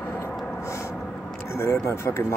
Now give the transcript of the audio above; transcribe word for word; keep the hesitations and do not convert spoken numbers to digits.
And then I had my fucking